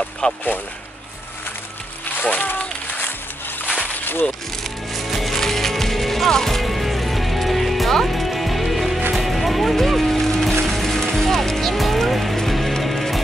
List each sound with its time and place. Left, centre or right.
0.2 s speech: left
2.2 s a sound: left
4.9 s music: centre